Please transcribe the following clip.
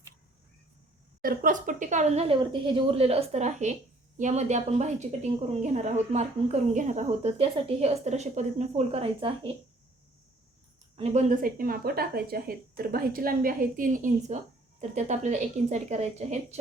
तर क्रॉसपट्टी काढून झाल्यावरती हे जे उरलेलं अस्तर आहे यामध्ये आपण बाहीची कटिंग करून घेणार आहोत, मार्किंग करून घेणार आहोत. तर त्यासाठी हे अस्तर अशा पद्धतीने फोल्ड करायचं आहे आणि बंद साईडने मापं टाकायचे आहेत. तर बाहीची लांबी आहे 3 इंच, तर त्यात आपल्याला 1 इंच ॲड करायचे आहेत.